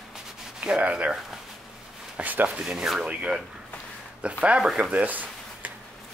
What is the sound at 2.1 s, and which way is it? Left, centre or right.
Speech, right.